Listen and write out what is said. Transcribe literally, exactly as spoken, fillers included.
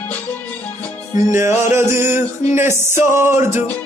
Ne aradı ne sordu.